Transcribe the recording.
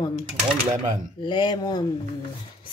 One lemon. Lemon.